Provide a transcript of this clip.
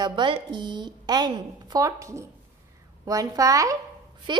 E N 14. 1 5.